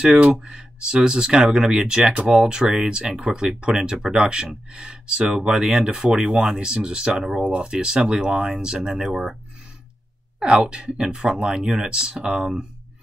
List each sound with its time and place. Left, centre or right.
0.0 s speech: centre
10.4 s speech: right